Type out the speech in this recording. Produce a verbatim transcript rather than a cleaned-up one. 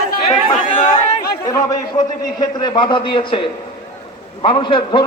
শেখ হাসিনা এভাবেই প্রতিটি ক্ষেত্রে বাধা দিয়েছে মানুষের।